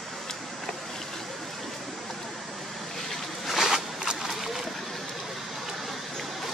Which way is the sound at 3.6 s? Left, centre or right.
Centre.